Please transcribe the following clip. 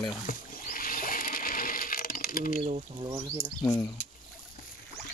เลยวะ มีโล2 โลนะพี่นะ อืม